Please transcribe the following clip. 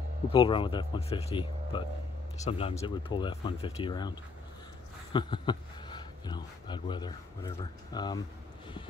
We pulled around with F-150, but sometimes it would pull the F-150 around. You know, bad weather, whatever.